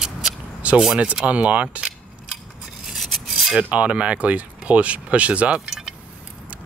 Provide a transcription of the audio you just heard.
So when it's unlocked, it automatically pushes up.